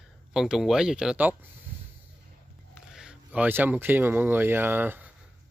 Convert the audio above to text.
Phân trùng quế vô cho nó tốt. Rồi xong khi mà mọi người.